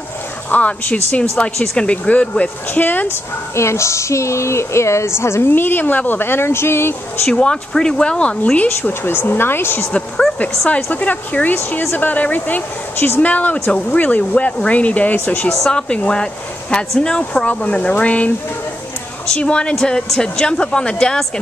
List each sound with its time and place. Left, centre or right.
0.5 s speech: left
2.7 s speech: left
3.1 s speech: left
5.5 s speech: left
7.2 s speech: centre
9.0 s speech: left
10.9 s speech: left
11.8 s speech: left
12.1 s speech: left
13.2 s speech: left
15.7 s a woman's voice: centre
19.3 s a woman's voice: centre